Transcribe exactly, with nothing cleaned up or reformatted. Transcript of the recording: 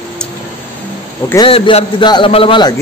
Oke, biar tidak lama-lama lagi.